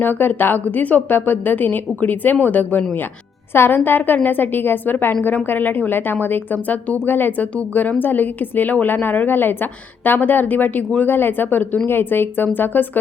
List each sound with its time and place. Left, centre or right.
0.0 s a woman's voice: left
3.5 s speech: left